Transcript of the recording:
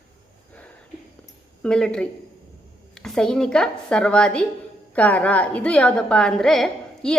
Military, ಸೈನಿಕ ಸರ್ವಾಧಿಕಾರ. ಇದು ಯಾವುದಪ್ಪ ಅಂದರೆ ಈ.